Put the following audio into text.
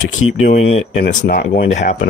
To keep doing it, and it's not going to happen.